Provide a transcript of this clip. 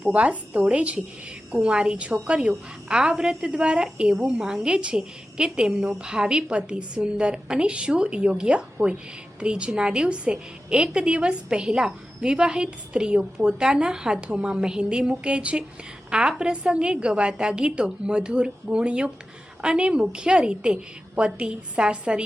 ઉપવાસ તોડે છે. કુંવારી છોકરીઓ આ વ્રત દ્વારા એવું માંગે છે કે તેમનો ભાવિ પતિ સુંદર અને સુયોગ્ય હોય. ત્રીજના દિવસે એક દિવસ પહેલાં વિવાહિત સ્ત્રીઓ પોતાના હાથોમાં મહેંદી મૂકે છે. આ પ્રસંગે ગવાતા ગીતો મધુર, ગુણયુક્ત અને મુખ્ય રીતે પતિ, સાસરિયું.